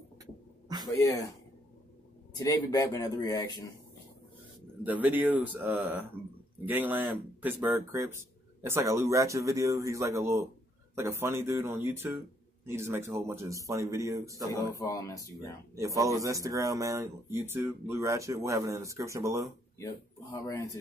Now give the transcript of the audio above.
But yeah, today we back with another reaction. The videos, Gangland Pittsburgh Crips. It's like a Lou Ratchett video. He's like a little, like a funny dude on YouTube. He just makes a whole bunch of funny videos. Stuff. Go follow him on Instagram. Yeah, follow his Instagram, man. YouTube, Lou Ratchett. We'll have it in the description below. Yep. Hop right into